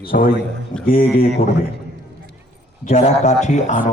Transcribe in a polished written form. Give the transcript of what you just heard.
সবাই গেয়ে গেয়ে করবে। যারা কাঠি আনো।